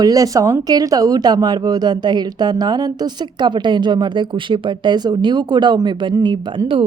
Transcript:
ಒಳ್ಳೆ ಸಾಂಗ್ ಕೇಳ್ತಾ ಊಟ ಮಾಡ್ಬೋದು ಅಂತ ಹೇಳ್ತಾ ನಾನಂತೂ ಸಿಕ್ಕಾಪಟ್ಟೆ ಎಂಜಾಯ್ ಮಾಡಿದೆ, ಖುಷಿ ಪಟ್ಟೆ. ಸೊ ನೀವು ಕೂಡ ಒಮ್ಮೆ ಬನ್ನಿ, ಬಂದು.